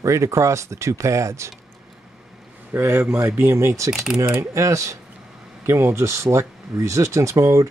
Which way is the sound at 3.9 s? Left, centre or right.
Centre.